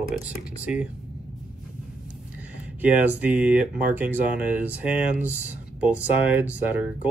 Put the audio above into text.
Bit so you can see. He has the markings on his hands, both sides that are